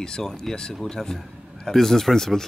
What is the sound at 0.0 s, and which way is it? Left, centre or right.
Speech, centre.